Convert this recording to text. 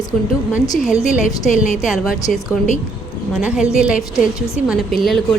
చేసుకుంటూ మంచి healthy life స్టైల్ని అయితే అలవాటు చేసుకోండి. మన healthy life style చూసి మన పిల్లలు కూడా.